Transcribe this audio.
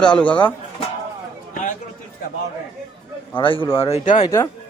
আলু কাকা 2.5 কিলো। আর এইটা এটা?